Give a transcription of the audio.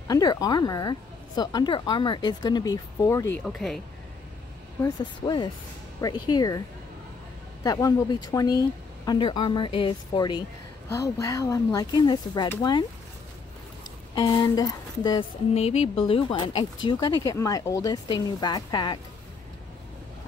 Under Armour. So Under Armour is going to be 40. Okay. Where's the Swiss? Right here. That one will be 20. Under Armour is 40. Oh wow, I'm liking this red one. And this navy blue one. I do got to get my oldest a new backpack.